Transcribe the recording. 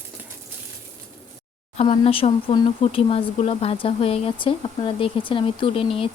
আমার না সম্পূর্ণ পুঁটি মাছগুলো ভাজা হয়ে গেছে, আপনারা দেখেছেন আমি তুলে নিয়েছি।